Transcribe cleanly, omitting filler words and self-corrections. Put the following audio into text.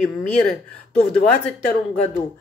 Меры, то в 2022 году.